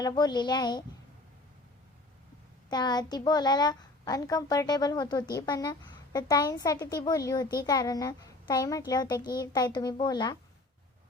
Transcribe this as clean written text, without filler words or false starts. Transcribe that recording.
बोललेली आहे. ती बोलायला अनकम्फर्टेबल होत होती, पण ताईंसाठी ती बोलली होती, कारण ताई म्हटल्या होत्या की ताई तुम्ही बोला.